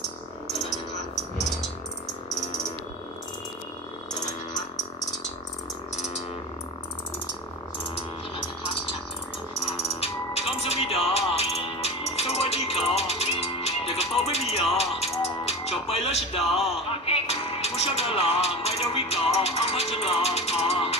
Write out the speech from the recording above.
คำสมิดา สวัสดีค่ะ แต่กระเป๋าไม่มียา ชอบไปราชดา ผู้ชอบดาราไม่ดาวิกาอัมพัชราภา